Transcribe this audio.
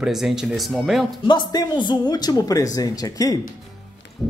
Presente nesse momento. Nós temos um último presente aqui.